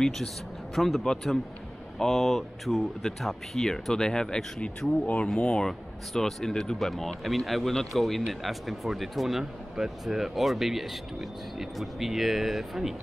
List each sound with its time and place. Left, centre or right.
0.7 s speech: centre
5.7 s speech: centre